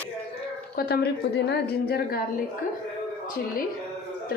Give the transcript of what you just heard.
ಕೊತ್ತಂಬರಿ, ಪುದೀನ, ginger garlic, chilli.